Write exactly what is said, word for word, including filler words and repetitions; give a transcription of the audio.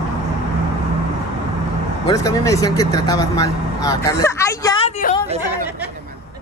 Bueno, es que a mí me decían que tratabas mal a Carla. ¡Ay, ya, Dios!